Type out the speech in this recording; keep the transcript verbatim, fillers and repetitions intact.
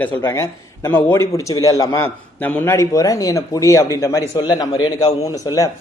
சொல்றாங்க, நம்ம ஓடி பிடிச்சி விளையாடலாமா, நான் முன்னாடி போறேன், நீ என்ன புடி அப்படின்ற மாதிரி சொல்ல, நம்ம ரேணுகா ஊன்னு சொல்ல.